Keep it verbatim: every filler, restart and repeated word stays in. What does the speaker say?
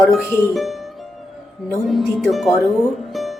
হে, নন্দিত করো।